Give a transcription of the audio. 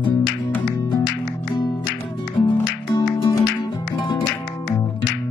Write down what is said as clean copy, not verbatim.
(no speech)